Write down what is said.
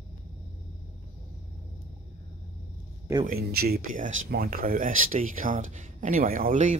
Built-in GPS, micro SD card. Anyway, I'll leave